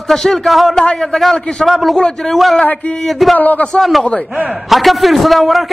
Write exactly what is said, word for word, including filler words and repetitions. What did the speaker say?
Tashiilka ah oo dhahaya dagaalkii Shabaab lagula jiray waa la hakiyey iyo dibaa looga soo noqday, ha ka fiirsadaan wararka.